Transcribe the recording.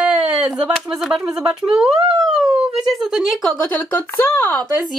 Zobaczmy, zobaczmy, zobaczmy. Uuu, wiecie co, to nie kogo, tylko co? To jest